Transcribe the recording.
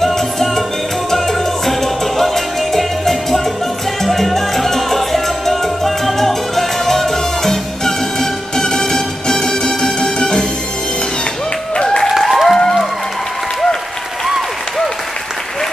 Goza mi bugalú. Oye, mi gente, cuando se arrebata, se ha formado un revolú.